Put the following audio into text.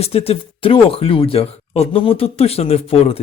Вмістити в трьох людях. Одному тут точно не впоратись.